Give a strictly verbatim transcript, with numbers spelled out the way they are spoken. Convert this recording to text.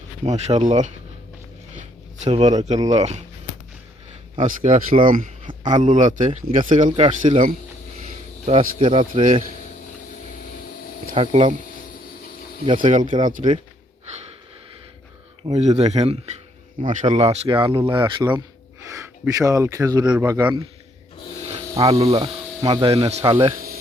মাশাআল্লাহ, তাবারাকাল্লাহ। আজকে আসলাম আলুলাতে। গেছে কালকে আসছিলাম, তো আজকে রাত্রে থাকলাম। গেছে কালকে রাত্রে। ওই যে দেখেন, মাশাআল্লাহ, আজকে আলুলায় আসলাম। বিশাল খেজুরের বাগান আলুলা মাদাইনে সালেহ।